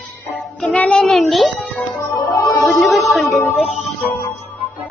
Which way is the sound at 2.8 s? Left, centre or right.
Centre.